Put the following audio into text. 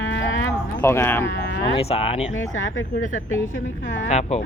ม พองามน้องเมษาเนี่ย เมษาเป็นกุลสตรีใช่ไหมคะ ครับผม